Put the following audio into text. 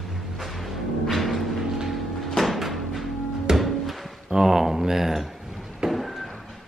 Oh man.